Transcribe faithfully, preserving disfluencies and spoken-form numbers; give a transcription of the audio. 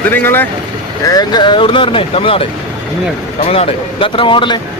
ഇത് നിങ്ങളെ എവിടുന്ന് വരണേ? തമിഴ്നാട്. തമിഴ്നാട്. ഇത് എത്ര മോഡല്?